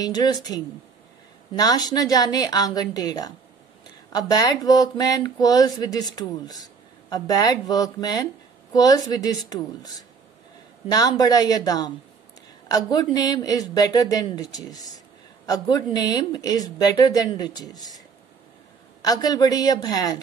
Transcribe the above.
Dangerous thing. नाच न जाने आंगन टेढ़ा. A bad workman quarrels with his tools. A bad workman quarrels with his tools. नाम बड़ा या दाम. A good name is better than riches. A good name is better than riches. अकल बड़ी या भैंस.